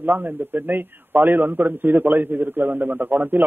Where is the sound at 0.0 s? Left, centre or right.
Right.